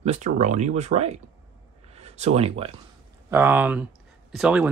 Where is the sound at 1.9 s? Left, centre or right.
Right.